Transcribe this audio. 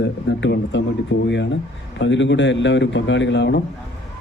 നട്ടു വളർത്താൻ വേണ്ടി പോവുകയാണ്. അപ്പം അതിലും കൂടെ എല്ലാവരും പങ്കാളികളാവണം.